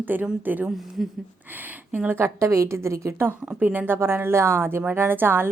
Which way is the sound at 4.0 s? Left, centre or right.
Right.